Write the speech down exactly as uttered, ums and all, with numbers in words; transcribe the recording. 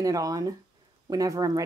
It on whenever I'm ready.